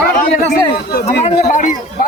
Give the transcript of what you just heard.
আমার বাড়ি।